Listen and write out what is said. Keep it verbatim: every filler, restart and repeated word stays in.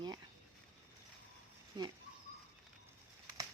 เงี้ย เนี่ย